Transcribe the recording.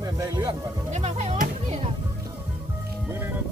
ได้เรื่องบัดนี้ ไม่มาไฟอ้อนนี่นะ มื้อนึง